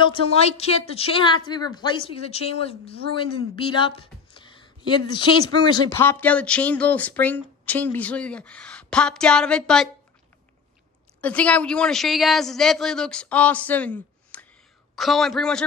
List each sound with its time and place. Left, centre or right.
0.0 s a woman's voice: left; by 9.8 s centre
11.1 s speech: centre